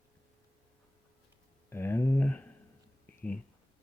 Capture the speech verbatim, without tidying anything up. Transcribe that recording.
N i.